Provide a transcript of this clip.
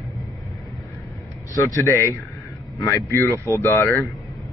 So today, my beautiful daughter,